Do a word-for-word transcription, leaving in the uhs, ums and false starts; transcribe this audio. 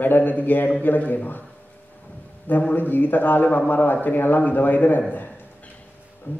වැඩක් නැති ගෑනු කියලා කියනවා. දැන් මුළු ජීවිත කාලෙම අම්මා අර වචනේ අල්ලන් විඳවයිද නැද්ද?